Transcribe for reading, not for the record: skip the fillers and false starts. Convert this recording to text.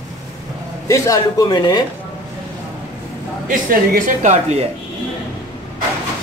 इस आलू को मैंने इस तरीके से काट लिया है।